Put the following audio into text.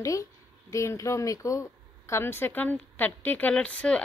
దీంట్లో మీకు కమ్సే come 30 colours.